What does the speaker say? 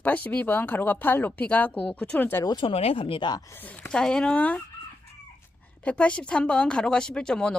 82번 가로가 8, 높이가 9, 9,000원짜리 5,000원에 갑니다. 자, 얘는 183번 가로가 11.5,